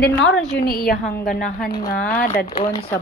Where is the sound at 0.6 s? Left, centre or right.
Left.